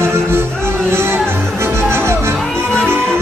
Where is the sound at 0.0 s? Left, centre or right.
Right.